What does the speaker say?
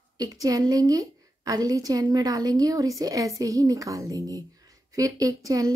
एक चैन लेंगे, अगली चैन में डालेंगे और इसे ऐसे ही निकाल देंगे। फिर एक चैन।